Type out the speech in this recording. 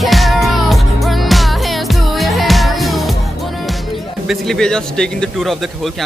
Basically, we are just taking the tour of the whole campus.